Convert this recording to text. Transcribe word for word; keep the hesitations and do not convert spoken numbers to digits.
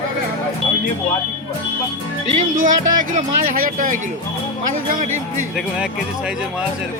ডিম দু হাজার টাকা কিলো, মাছ হাজার টাকা কিলো। মাছের সঙ্গে ডিম ফ্রি। দেখুন, এক কেজি সাইজের মাছ এরকম।